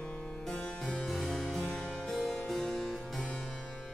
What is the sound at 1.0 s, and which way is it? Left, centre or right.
Harpsichord, centre.